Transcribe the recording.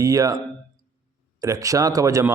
രക്ഷാകവചമാണ്.